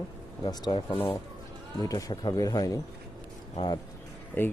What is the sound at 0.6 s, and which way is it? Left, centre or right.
Speech, left.